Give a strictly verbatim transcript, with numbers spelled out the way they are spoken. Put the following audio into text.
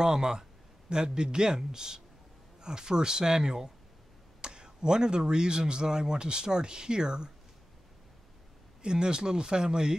Drama that begins uh, First Samuel. One of the reasons that I want to start here in this little family.